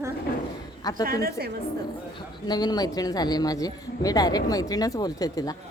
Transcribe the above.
आता तुमची आहे मस्त. नवीन मैत्रीण झाली माझी. मी डायरेक्ट मैत्रीणच बोलते तिला.